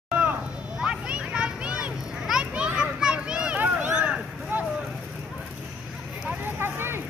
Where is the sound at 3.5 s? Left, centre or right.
Right.